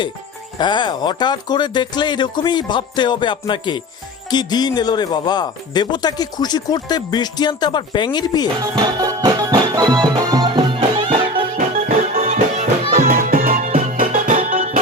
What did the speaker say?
হ্যাঁ, হঠাৎ করে দেখলে এরকমই ভাবতে হবে আপনাকে। কি দিন এলো রে বাবা, দেবতাকে খুশি করতে বৃষ্টি আনতে আবার ব্যাঙের বিয়ে।